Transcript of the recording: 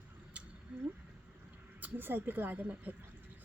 นี่ใส่พริกหลายจะแม่เผ็ด